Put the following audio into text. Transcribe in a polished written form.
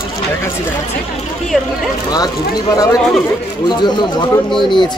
দেখাচ্ছি দেখাচ্ছি। কি এর মধ্যে? মা ঘুগনি বানাবে তো, ওই জন্য মটর নিয়ে নিয়েছি।